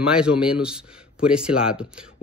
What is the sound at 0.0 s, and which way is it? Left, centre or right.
Speech, centre.